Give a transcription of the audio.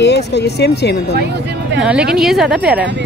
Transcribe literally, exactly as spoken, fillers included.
ये इसका ये सेम सेम है दोनों। हाँ, लेकिन ये ज़्यादा प्यारा है।